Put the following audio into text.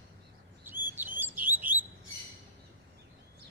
(no speech)